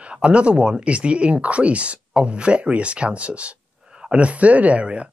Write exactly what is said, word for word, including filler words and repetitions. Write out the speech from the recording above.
Another one is the increase of various cancers. And a third area